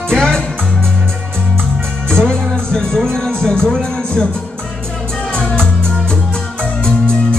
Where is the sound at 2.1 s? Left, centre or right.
Centre.